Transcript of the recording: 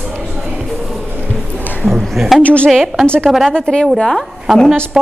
En Josep ens acabarà de treure amb una.